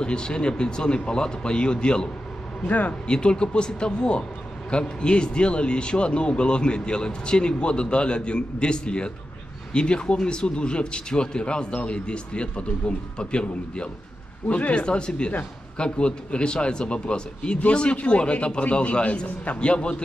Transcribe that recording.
Решение апелляционной палаты по ее делу. Да. И только после того, как ей сделали еще одно уголовное дело, в течение года дали 10 лет, и Верховный суд уже в четвертый раз дал ей 10 лет по другому, по первому делу. Уже, вот представь себе, да, как вот решаются вопросы. И до сих пор это продолжается. Я вот.